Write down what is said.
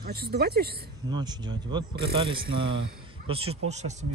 А что, сдувать ее сейчас? Ну, а что делать? Вот покатались на... Просто через полчаса.